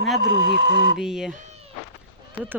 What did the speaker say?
На другій клумбі є. Тут.